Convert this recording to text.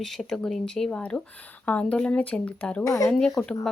భవిష్యత్తు గురించి వారు ఆందోళన చెందుతారు. అనన్య కుటుంబం.